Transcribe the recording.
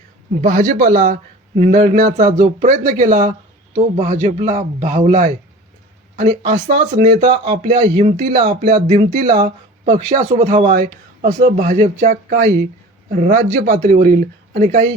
भाजपला नडण्याचा जो प्रयत्न केला तो भाजपला भावला आहे आणि असाच नेता आपल्या हिमतीला, आपल्या दिमतीला पक्षासोबत हवा आहे, असं भाजपच्या काही राज्य पातळीवरील आणि काही.